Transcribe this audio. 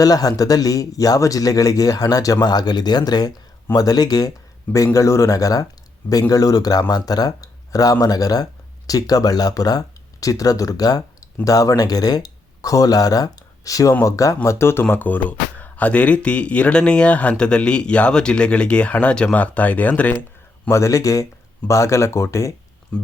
ಮೊದಲ ಹಂತದಲ್ಲಿ ಯಾವ ಜಿಲ್ಲೆಗಳಿಗೆ ಹಣ ಜಮಾ ಆಗಲಿದೆ ಅಂದರೆ, ಮೊದಲಿಗೆ ಬೆಂಗಳೂರು ನಗರ, ಬೆಂಗಳೂರು ಗ್ರಾಮಾಂತರ, ರಾಮನಗರ, ಚಿಕ್ಕಬಳ್ಳಾಪುರ, ಚಿತ್ರದುರ್ಗ, ದಾವಣಗೆರೆ, ಕೋಲಾರ, ಶಿವಮೊಗ್ಗ ಮತ್ತು ತುಮಕೂರು. ಅದೇ ರೀತಿ ಎರಡನೆಯ ಹಂತದಲ್ಲಿ ಯಾವ ಜಿಲ್ಲೆಗಳಿಗೆ ಹಣ ಜಮಾ ಆಗ್ತಾ ಇದೆ ಅಂದರೆ, ಮೊದಲಿಗೆ ಬಾಗಲಕೋಟೆ.